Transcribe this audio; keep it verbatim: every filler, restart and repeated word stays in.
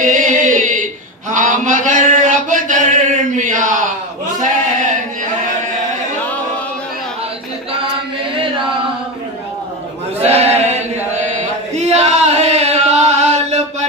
हाँ मगर अब दरमिया हुसैन है, आज का मेरा हुसैन है। दिया है बाल पर।